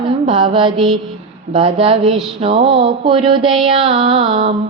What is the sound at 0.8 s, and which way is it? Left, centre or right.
Mantra, centre.